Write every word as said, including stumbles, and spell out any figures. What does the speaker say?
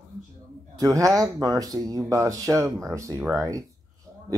To have mercy, you must show mercy, right?